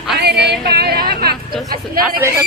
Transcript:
काय रे बाळा मागतोस? असलं.